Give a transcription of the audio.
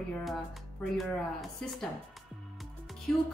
your system.